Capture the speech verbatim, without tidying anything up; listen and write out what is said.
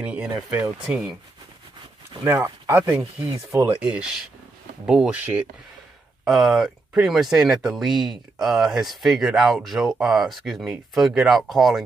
Any N F L team. Now, I think he's full of ish bullshit. Uh, pretty much saying that the league uh, has figured out Joe, uh, excuse me, figured out calling